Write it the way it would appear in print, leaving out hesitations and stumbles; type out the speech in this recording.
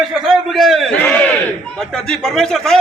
ಸಾಹೇಬ್ರಿಗೆ, doctor G Parameshwar Saheb.